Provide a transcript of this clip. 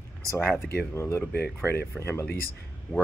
So I have to give him a little bit of credit for him at least